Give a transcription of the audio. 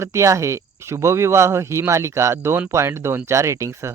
आहे शुभविवाह ही मालिका 2.2च्या रेटिंगसह.